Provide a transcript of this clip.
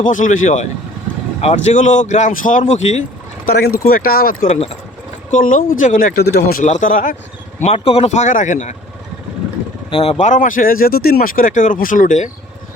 ফসল বেশি হয়। আর যেগুলো গ্রাম শহরমুখী তারা কিন্তু খুব একটা আবাদ করে না, করলেও যে কোনো একটা দুটো ফসল। আর তারা মাঠ কখনো ফাঁকা রাখে না। 12 মাসে যেহেতু 3 মাস করে একটা করে ফসল উঠে।